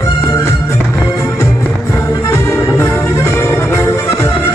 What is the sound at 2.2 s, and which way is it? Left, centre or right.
Music, left.